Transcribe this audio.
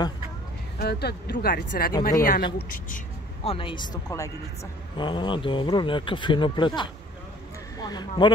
To je drugarica radi, Marijana Vučić. Ona je isto koleginica. A, dobro, neka fino plete. Da. Ona malo.